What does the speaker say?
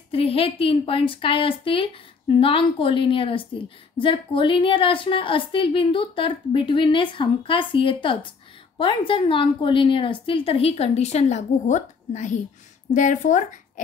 हे तीन पॉईंट्स काय असतील? नॉन कोलिनियर असतील. जर कोलिनियर असतील बिंदू तर बिटवीननेस हमखास येतच, पण जर नॉन कोलिनियर असतील तर ही कंडिशन लागू होत नाही. देअरफोर.